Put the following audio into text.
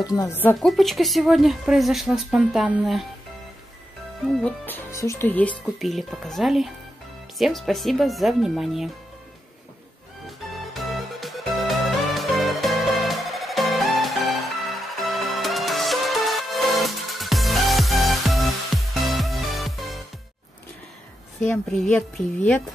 Вот у нас закупочка сегодня произошла спонтанная. Ну вот, все, что есть, купили, показали. Всем спасибо за внимание. Всем привет, привет!